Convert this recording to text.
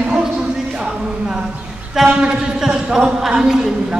Volksmusik errungen hat. Da möchte ich das doch anklingen lassen.